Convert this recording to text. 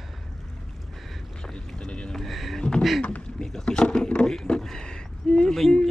Ito talaga naman. May kakis pepe. Ano ba yung